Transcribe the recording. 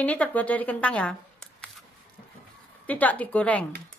Ini terbuat dari kentang ya. Tidak digoreng.